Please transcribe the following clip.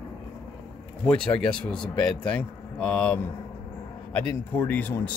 Which I guess was a bad thing. I didn't pour these on